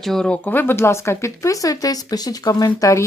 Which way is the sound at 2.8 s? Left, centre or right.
Left.